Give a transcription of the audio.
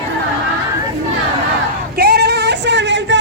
Kerala ASHA health.